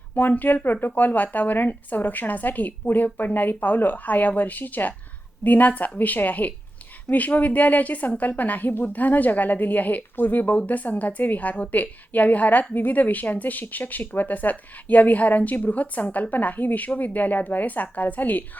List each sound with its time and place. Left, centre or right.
0.2 s a woman's voice: left